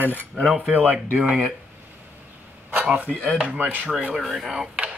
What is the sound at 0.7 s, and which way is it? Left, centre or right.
Speech, right.